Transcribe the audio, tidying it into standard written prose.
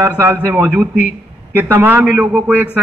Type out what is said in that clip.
साल से मौजूद थी कि तमाम ही लोगों को एक।